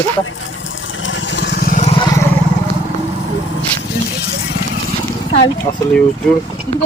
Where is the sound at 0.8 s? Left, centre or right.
Left.